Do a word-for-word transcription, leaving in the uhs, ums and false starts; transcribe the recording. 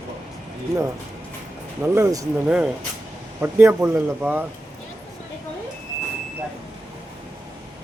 என்ன நல்ல விஷயம் தானே? பட்னியாக போடல இல்லைப்பா.